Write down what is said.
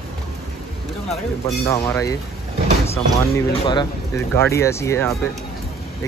ये बंदा हमारा ये सामान नहीं मिल पा रहा, ये गाड़ी ऐसी है यहाँ पे।